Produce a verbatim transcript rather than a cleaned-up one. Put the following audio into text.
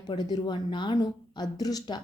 ಪಡೆದಿರುವ ನಾನು ಅದೃಷ್ಟ.